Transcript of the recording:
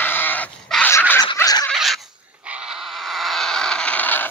(no speech)